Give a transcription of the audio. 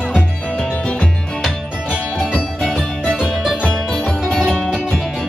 (no speech)